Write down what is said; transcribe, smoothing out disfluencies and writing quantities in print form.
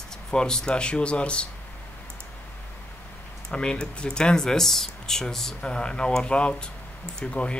forward slash users. I mean, it retains this, which is in our route. If you go here.